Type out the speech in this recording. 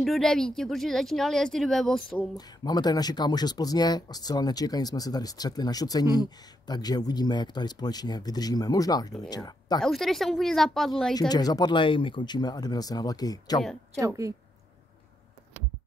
Do 9, protože začínali jezdit ve 8. Máme tady naše kámoše z Plzně a zcela nečekaně jsme se tady střetli na šocení, takže uvidíme, jak tady společně vydržíme, možná až do večera. Tak. Já už tady jsem úplně zapadlej. Šimča je zapadlej, my končíme a jdeme zase na vlaky. Čau. Čau.